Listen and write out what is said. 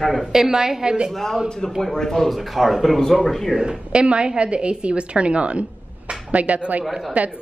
In my head, It was loud to the point where I thought it was a car. But it was over here. In my head, the AC was turning on. Like that's